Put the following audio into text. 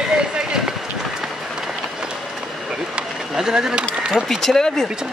राजा राजा राजा थोड़ा पीछे लेना फिर। पीछे।